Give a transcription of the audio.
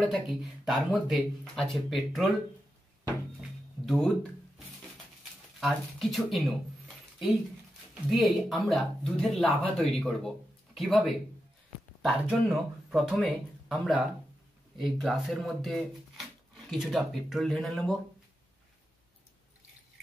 থাকি তার মধ্যে আছে পেট্রোল, দুধ আর কিছু ইনো। এই দিয়েই আমরা দুধের লাভা তৈরি করব। কিভাবে? তার জন্য প্রথমে আমরা এই গ্লাসের মধ্যে কিছুটা পেট্রোল ঢেলে নেব।